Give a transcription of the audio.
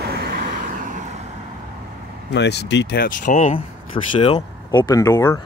Nice detached home for sale. Open door.